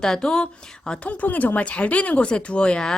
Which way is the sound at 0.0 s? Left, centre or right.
Centre.